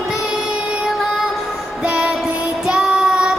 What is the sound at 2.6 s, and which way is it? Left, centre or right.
Child singing, centre.